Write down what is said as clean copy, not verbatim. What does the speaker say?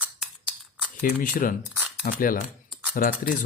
हे मिश्रण आपल्याला रात्री.